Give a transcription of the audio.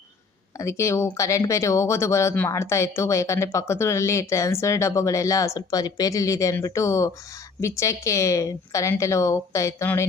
ಅದಕ್ಕೆ ಕರೆಂಟ್ ಬೇರೆ ಹೋಗೋದು ಬರೋದು ಮಾಡ್ತಾಯಿತ್ತು. ಯಾಕಂದರೆ ಪಕ್ಕದೂರಲ್ಲಿ ಟ್ರಾನ್ಸ್ಫರ್ ಡಬ್ಬಗಳೆಲ್ಲ ಸ್ವಲ್ಪ ರಿಪೇರಿಲಿದೆ ಅಂದ್ಬಿಟ್ಟು ಬಿಚ್ಚೋಕ್ಕೆ ಕರೆಂಟೆಲ್ಲ ಹೋಗ್ತಾಯಿತ್ತು ನೋಡಿ.